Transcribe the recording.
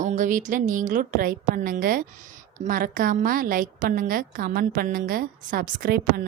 உங்கள் வீட்டில் நீங்களும் ட்ரை பண்ணுங்கள். மறக்காமல் லைக் பண்ணுங்கள், கமெண்ட் பண்ணுங்கள், சப்ஸ்கிரைப் பண்ணுங்கள்.